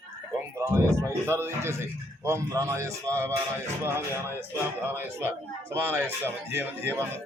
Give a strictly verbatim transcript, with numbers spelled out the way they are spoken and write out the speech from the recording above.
ఓం ప్రాణాయ స్వాహ. ఈసారి ఇచ్చేసి ఓం ప్రాణాయ స్వాహ, బాణాయ స్వాహ, వ్యానాయ స్వాహ, ఉదానాయ స్వాహ, సమానాయ స్వాహ, మధ్యే మధ్యే.